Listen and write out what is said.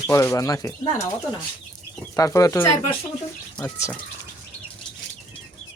পরের বার নাকি? না না, অত না। তারপর একটু 400-500 মতো। আচ্ছা।